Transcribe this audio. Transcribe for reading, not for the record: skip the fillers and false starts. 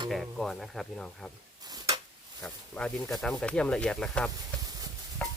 แตกก่อนนะครับ พี่น้องครับ ครับ บ่าวดินกะตำกระเทียมละเอียดแล้วครับ